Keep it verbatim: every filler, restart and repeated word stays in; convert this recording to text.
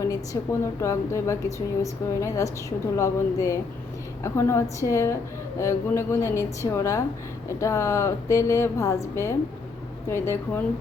নিচ্ছে, কোনো টক দই বা কিছু ইউজ করে নাই, জাস্ট শুধু লবণ দিয়ে। এখন হচ্ছে গুনে গুনে নিচ্ছে ওরা, এটা তেলে ভাজবে। তো এই দেখুন।